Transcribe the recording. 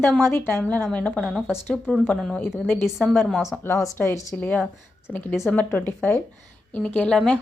இந்த மாதிரி டைமில் நம்ம என்ன பண்ணணும், ஃபஸ்ட்டு ப்ரூன் பண்ணணும். இது வந்து டிசம்பர் மாதம் லாஸ்ட் ஆயிடுச்சு இல்லையா? ஸோ இன்றைக்கி டிசம்பர் 25. இன்றைக்கி எல்லாமே.